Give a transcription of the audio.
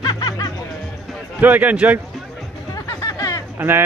Do it again, Joe. And then.